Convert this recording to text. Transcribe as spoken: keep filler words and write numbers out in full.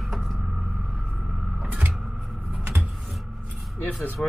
If this works.